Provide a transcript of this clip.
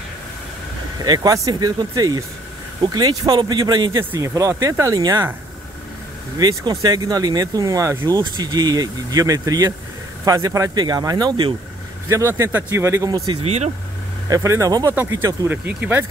É quase certeza que acontecer isso. O cliente falou, pediu pra gente assim, falou, ó, tenta alinhar, ver se consegue no alinhamento, num ajuste de geometria, fazer parar de pegar, mas não deu. Fizemos uma tentativa ali, como vocês viram. Aí eu falei, não, vamos botar um kit de altura aqui, que vai ficar.